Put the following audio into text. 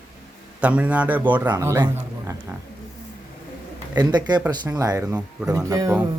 Tamil Nadu border ആണല്ലേ? എന്തൊക്കെ പ്രശ്നങ്ങളായിരുന്നു ഇവിടെ വന്നപ്പോൾ?